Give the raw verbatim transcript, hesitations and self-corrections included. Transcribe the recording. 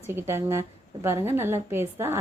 அரைச்சிக்கிட்டாங்க. பாருங்கள், நல்லா பேஸ்ட்டாக.